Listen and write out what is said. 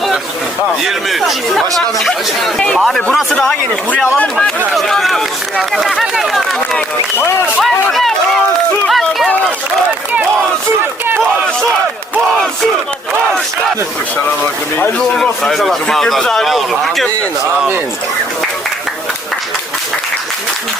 23. Abi burası daha geniş. Buraya alalım mı? Selamünaleyküm. Hayırlı uğurlu olsun inşallah. Türkiye'mize hayırlı olsun. Amin, amin.